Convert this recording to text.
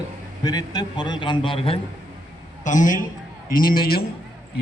பிரித்து பொருள் காண்பார்கள். தமிழ் இனிமையும்.